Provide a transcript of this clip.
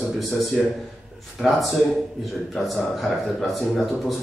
Sobie sesję w pracy, jeżeli charakter pracy im na to pozwala.